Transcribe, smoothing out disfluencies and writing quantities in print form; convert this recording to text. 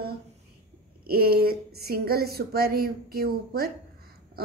ये सिंगल सुपारी के ऊपर।